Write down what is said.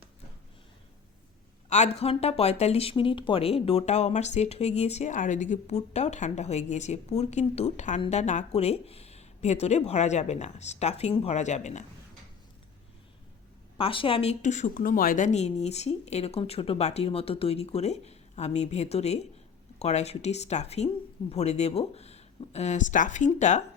আধ ঘন্টা 45 মিনিট পরে ডোটাও আমার সেট হয়ে গিয়েছে, আর ওদিকে পুরটাও ঠান্ডা হয়ে গিয়েছে। পুর কিন্তু ঠান্ডা না করে ভেতরে ভরা যাবে না, স্টাফিং ভরা যাবে না। পাশে আমি একটু শুকনো ময়দা নিয়ে নিয়েছি, এরকম ছোট বাটির মতো তৈরি করে আমি ভেতরে কড়াইশুটির স্টাফিং ভরে দেব। স্টাফিংটা